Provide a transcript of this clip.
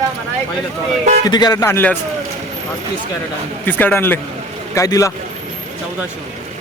किती कॅरेट आणले आज? 30 कॅरेट. 30 कॅरेट आणले. काय दिला? 1400.